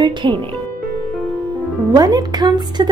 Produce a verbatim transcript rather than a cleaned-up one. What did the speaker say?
Entertaining. When it comes to the